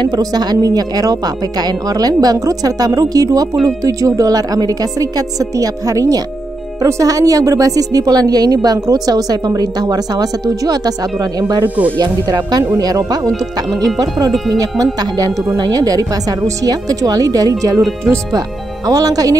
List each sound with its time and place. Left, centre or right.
0.1 s speech: right
14.6 s speech: right
18.9 s speech: right